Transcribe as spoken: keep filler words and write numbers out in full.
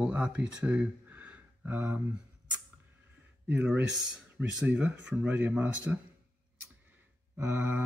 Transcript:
R P two um, E L R S receiver from RadioMaster. Uh,